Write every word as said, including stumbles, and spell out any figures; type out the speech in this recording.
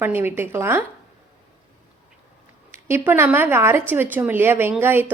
பண்ணி விட்டுக்கலாம். இப்போ நம்ம அரைச்சி வச்சோம் இல்லையா வெங்காயத்தோட.